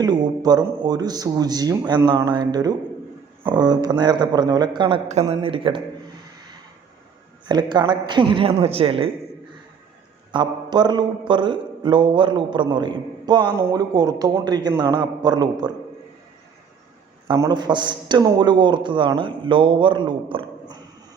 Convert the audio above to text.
ലൂപ്പറും ഒരു സൂചിയും എന്നാണ് അതിന്റെ ഒരു, ഇപ്പം നേരത്തെ പറഞ്ഞ പോലെ കണക്കെന്ന് തന്നെ ഇരിക്കട്ടെ. അതിൽ കണക്ക് എങ്ങനെയാണെന്ന് വെച്ചാൽ upper looper lower looper എന്ന് പറയും. ഇപ്പോൾ ആ നൂല് കോർത്തുകൊണ്ടിരിക്കുന്നതാണ് അപ്പർ ലൂപ്പർ. നമ്മൾ ഫസ്റ്റ് നൂല് കോർത്തതാണ് ലോവർ ലൂപ്പർ.